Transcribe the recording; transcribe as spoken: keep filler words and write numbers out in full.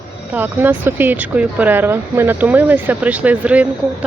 Так, у нас з Софієчкою перерва. Ми натомилися, прийшли з ринку.